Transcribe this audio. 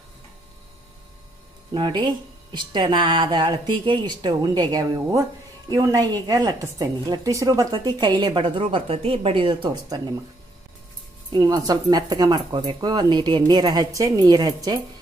ನೋಡಿ, ಇಷ್ಟ ನಾ ಅದ ಅಳತಿಗೆ ಇಷ್ಟು ಉಂಡೆ ಆಗ್ಯಾವ ಇವು. ಇವನ್ನ ಈಗ ಲಟ್ಟಿಸ್ತೇನೆ. ಲಟ್ಟಿಸ್ರು ಬರ್ತೈತಿ, ಕೈಲೇ ಬಡದ್ರೂ ಬರ್ತೈತಿ. ಬಡಿದು ತೋರಿಸ್ತೇನೆ ನಿಮಗೆ. ಹಿಂಗೆ ಒಂದು ಸ್ವಲ್ಪ ಮೆತ್ತಗೆ ಮಾಡ್ಕೋಬೇಕು. ಒಂದು ನೀಟಿಗೆ ನೀರು ಹಚ್ಚೆ.